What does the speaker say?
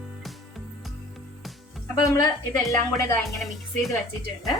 അപ്പൊ നമ്മൾ ഇതെല്ലാം കൂടെ ഇതാ ഇങ്ങനെ മിക്സ് ചെയ്ത് വെച്ചിട്ടുണ്ട്.